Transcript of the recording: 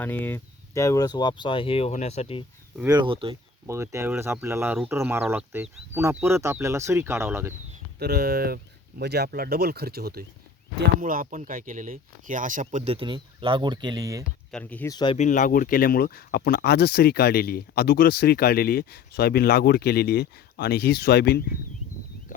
आणि त्यावेळेस वापसा हे होण्यासाठी वेळ होतो आहे. मग त्यावेळेस आपल्याला रोटर मारावं लागतं आहे, पुन्हा परत आपल्याला सरी काढावं लागेल, तर म्हणजे आपला डबल खर्च होतो आहे. त्यामुळं आपण काय केलेलं आहे, हे अशा पद्धतीने लागवड केली आहे. कारण की ही सोयाबीन लागवड केल्यामुळं आपण आजच सरी काढलेली आहे, अगोदरच सरी काढलेली आहे, सोयाबीन लागवड केलेली आहे. आणि ही सोयाबीन.